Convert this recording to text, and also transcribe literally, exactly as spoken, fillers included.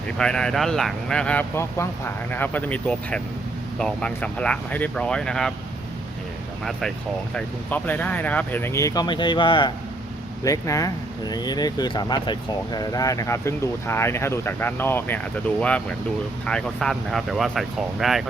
ภายในด้านหลังนะครับ ก็กว้างขวางนะครับ ก็จะมีตัวแผ่นรองบังสัมภาระมาให้เรียบร้อยนะครับ นี่สามารถใส่ของใส่ถุงก๊อฟอะไรได้นะครับ เห็นอย่างนี้ก็ไม่ใช่ว่า เล็กนะเห็นอย่างนี้นี่คือสามารถใส่ของใส่อะไรได้นะครับ ซึ่งดูท้ายเนี่ยถ้าดูจากด้านนอกเนี่ยอาจจะดูว่าเหมือนดูท้ายเขาสั้นนะครับ แต่ว่าใส่ของได้